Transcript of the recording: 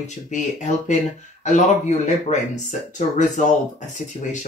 To be helping a lot of you Librans to resolve a situation.